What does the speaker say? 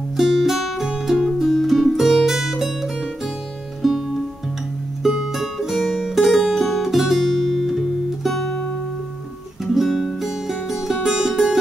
(no speech)